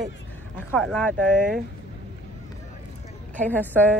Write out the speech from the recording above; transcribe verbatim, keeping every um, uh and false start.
I can't lie though. Came here so